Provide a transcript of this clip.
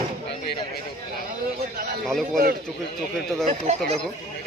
ভালো কোয়ালিটি। চোখেরটা দেখো, চোখটা দেখো।